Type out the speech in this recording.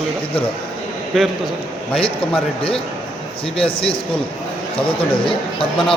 ఇద్దరు. పేర్లతో sir. Mahit Kumar Reddy CBSE school చదువుతుండేది. Padmanabha.